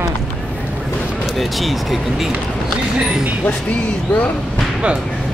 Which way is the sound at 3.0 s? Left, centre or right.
Centre.